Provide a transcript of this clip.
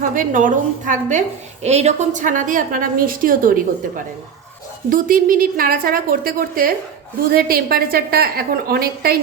হবে, নরম থাকবে। এই রকম ছানা দিয়ে আপনারা মিষ্টিও তৈরি করতে পারেন। 2-3 মিনিট নাড়াচাড়া করতে করতে দুধের টেম্পারেচারটা এখন অনেকটাই।